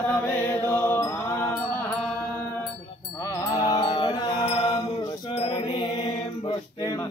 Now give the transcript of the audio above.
वेदो। पुष्करणीं पुष्टिं।